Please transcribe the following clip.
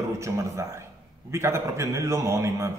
Ferruccio Marzari, ubicata proprio nell'omonima